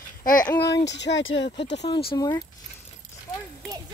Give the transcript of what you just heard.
Alright, I'm going to try to put the phone somewhere.